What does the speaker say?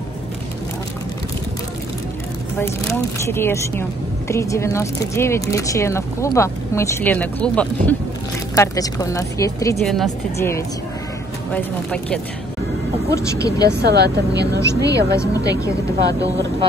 Так. Возьму черешню. 3,99 для членов клуба. Мы члены клуба. Карточка у нас есть. 3,99. Возьму пакет. Огурчики для салата мне нужны. Я возьму таких 2, доллар.